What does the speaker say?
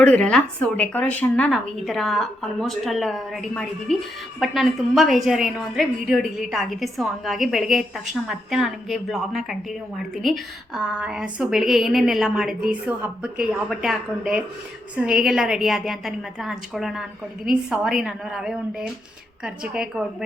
ನೋಡಿದ್ರಲ್ಲ, ಸೊ ಡೆಕೋರೇಷನ್ನ ನಾವು ಈ ಥರ ಆಲ್ಮೋಸ್ಟ್ ಎಲ್ಲ ರೆಡಿ ಮಾಡಿದ್ದೀವಿ. ಬಟ್ ನನಗೆ ತುಂಬ ಬೇಜಾರೇನು ಅಂದರೆ ವೀಡಿಯೋ ಡಿಲೀಟ್ ಆಗಿದೆ. ಸೊ ಹಂಗಾಗಿ ಬೆಳಗ್ಗೆ ಎದ್ದ ತಕ್ಷಣ ಮತ್ತೆ ನಾನು ನಿಮಗೆ ವ್ಲಾಗ್ನ ಕಂಟಿನ್ಯೂ ಮಾಡ್ತೀನಿ. ಸೊ ಬೆಳಗ್ಗೆ ಏನೇನೆಲ್ಲ ಮಾಡಿದ್ವಿ, ಸೊ ಹಬ್ಬಕ್ಕೆ ಯಾವ ಬಟ್ಟೆ ಹಾಕ್ಕೊಂಡೆ, ಸೊ ಹೇಗೆಲ್ಲ ರೆಡಿ ಆದೆ ಅಂತ ನಿಮ್ಮ ಹತ್ರ ಹಂಚ್ಕೊಳ್ಳೋಣ ಅಂದ್ಕೊಂಡಿದ್ದೀನಿ. ಸಾರಿ, ನಾನು ರವೆ ಉಂಡೆ, ಕರ್ಜಿಕಾಯಿ, ಕೋಡ್ಬಳೆ.